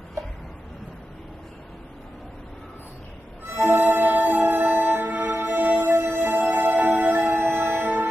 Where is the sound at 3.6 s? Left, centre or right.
Right.